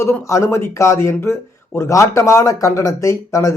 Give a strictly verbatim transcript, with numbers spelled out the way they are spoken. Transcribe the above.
அனுமதிக்காது என்று ஒரு காட்டமான கண்டனத்தை தனது.